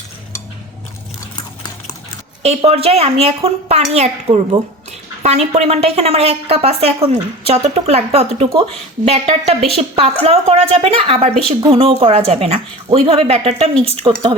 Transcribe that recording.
এই পর্যায়ে আমি এখন পানি অ্যাড করব। পানির পরিমাণটা এখানে আমার 1 কাপ আছে। এখন যতটুকু লাগবে অতটুকু। ব্যাটারটা বেশি পাতলাও করা যাবে না, আবার বেশি ঘনও করা যাবে না, ওইভাবে ব্যাটারটা মিক্সড করতে হবে।